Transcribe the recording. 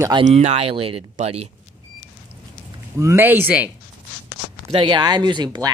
Annihilated, buddy. Amazing. But then again, I am using black.